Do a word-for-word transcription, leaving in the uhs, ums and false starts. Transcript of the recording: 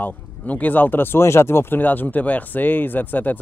Não quis alterações, já tive a oportunidade de meter B R seis, etcétera.